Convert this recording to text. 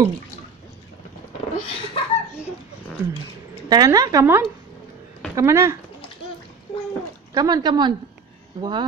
Tara na, come on. Come on na. Come on, come on. Wow.